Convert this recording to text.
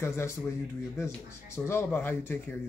Because that's the way you do your business. So it's all about how you take care of your